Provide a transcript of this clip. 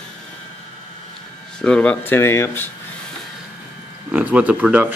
Still at about 10 amps. That's what the production.